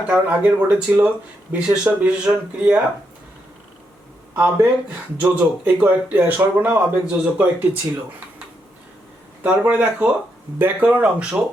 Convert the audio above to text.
কারণ আগের বোর্ডে ছিল বিশেষ্য, বিশেষণ, ক্রিয়া, আবেগ, যোজক, এই কয়েকটি সর্বনাম, আবেগ, যোজক কয়েকটি ছিল। তারপরে দেখো ব্যাকরণ অংশ।